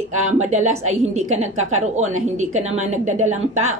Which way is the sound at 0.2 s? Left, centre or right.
Right.